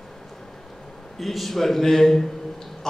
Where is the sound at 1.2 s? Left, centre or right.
Centre.